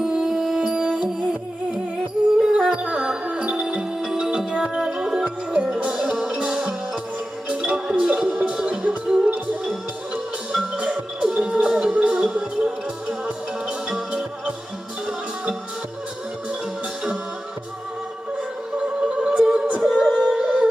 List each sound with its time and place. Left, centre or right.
0.0 s music: centre
2.4 s music: centre
10.8 s music: centre
18.3 s music: right
19.4 s music: centre